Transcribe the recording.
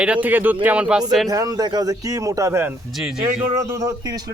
এটার থেকে দুধ কেমন পাচ্ছেন? ভ্যান দেখাও যে কি মোটা ভ্যান। জি জি। এই গরুর দুধ 30।